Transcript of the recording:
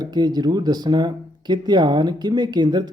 کے ضرور دسنا کہ دھیان کیویں کیندرت۔